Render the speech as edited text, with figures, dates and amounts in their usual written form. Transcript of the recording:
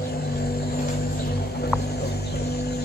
(no speech)